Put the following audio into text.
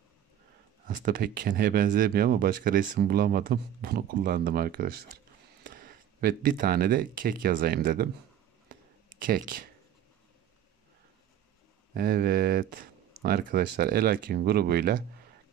Aslında pek keneye benzemiyor ama başka resim bulamadım. Bunu kullandım arkadaşlar. Evet, bir tane de kek yazayım dedim. Kek. Evet. Arkadaşlar, Elakin grubuyla.